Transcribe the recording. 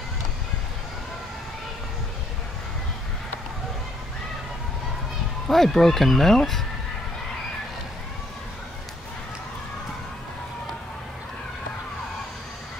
Hi, Broken Mouth.